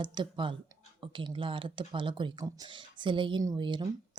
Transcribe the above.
அறத்துப்பால். ஓகேங்களா? அறத்துப்பாலை குறிக்கும். சிலையின் உயரம்.